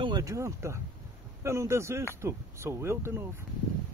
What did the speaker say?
Não adianta, eu não desisto, sou eu de novo.